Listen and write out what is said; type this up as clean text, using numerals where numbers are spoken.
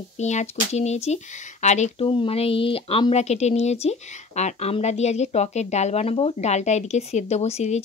পেঁয়াজ কুচিয়ে নিয়েছি, আর একটু মানে আমড়া কেটে নিয়েছি। আর আমড়া দিয়ে আজকে টকের ডাল বানাবো। ডালটা এদিকে সেদ্ধ বসিয়ে দিয়েছি।